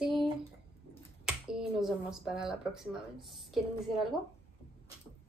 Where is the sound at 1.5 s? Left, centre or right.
Centre.